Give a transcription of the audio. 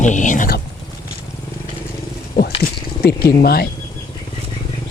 นี่นะครับ โอ้ติดกิ่งไม้